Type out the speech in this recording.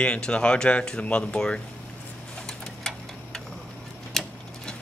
Into the hard drive to the motherboard.